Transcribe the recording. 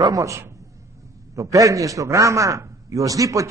Όμως το παίρνεις το γράμμα ή οσδήποτε.